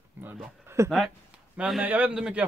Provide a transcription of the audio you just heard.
Det är bra. Nej, men jag vet inte hur mycket jag